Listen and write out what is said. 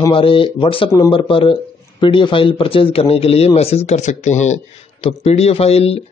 हमारे WhatsApp number पर PDF file purchase करने के लिए मैसेज कर सकते हैं। तो PDF file.